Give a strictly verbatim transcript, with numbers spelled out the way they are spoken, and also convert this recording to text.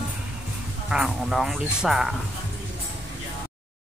อ้าวน้องลิซ่า